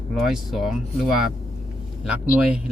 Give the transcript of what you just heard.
102หรือว่า หลักหน่วย